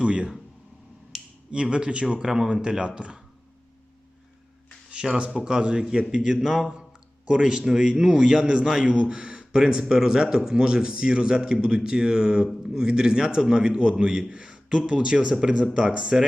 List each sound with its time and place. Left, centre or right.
0.0 s speech: right
1.1 s finger snapping: centre
1.5 s speech: right
5.0 s speech: right
6.4 s a man's voice: centre
9.0 s a sound: right
9.6 s speech: centre